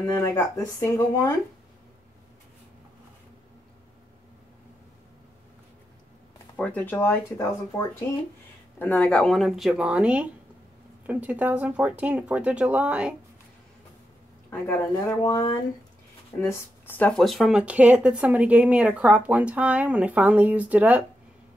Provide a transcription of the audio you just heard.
And then I got this single one. 4th of July, 2014. And then I got one of Jovani from 2014, 4th of July. I got another one. And this stuff was from a kit that somebody gave me at a crop one time when I finally used it up.